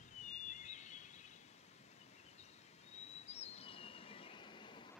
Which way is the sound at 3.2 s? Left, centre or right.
Left.